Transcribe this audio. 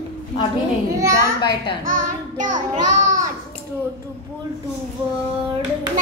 अभी नहीं, turn by turn. Rot. To pull toward.